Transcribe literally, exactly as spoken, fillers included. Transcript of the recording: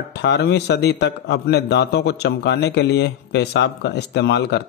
अठारहवीं सदी तक अपने दांतों को चमकाने के लिए पेशाब का इस्तेमाल करते।